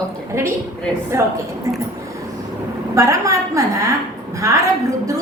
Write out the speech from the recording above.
Ready? Ready. Okay. ಪರಮಾತ್ಮನ ಭಾರಭೃದ್ರು.